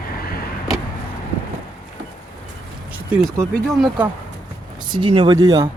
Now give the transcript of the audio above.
Чотири склопідйомника, сидіння водія.